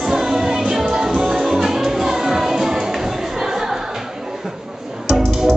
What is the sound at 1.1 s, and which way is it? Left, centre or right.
Music, right.